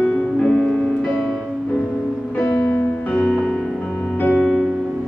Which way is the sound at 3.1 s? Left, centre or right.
Left.